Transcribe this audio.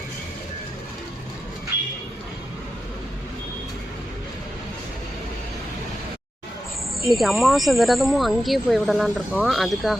இன்றைக்கி அமாவாசை விரதமும் அங்கேயே போய் விடலான் இருக்கோம். அதுக்காக.